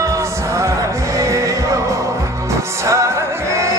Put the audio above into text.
사랑해요, 사랑해요.